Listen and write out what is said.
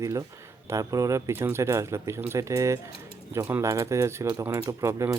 দিল। তারপর ওরা পিছন সাইডে আসলো। পিছন সাইডে যখন লাগাতে যাচ্ছিলো তখন একটু প্রবলেম।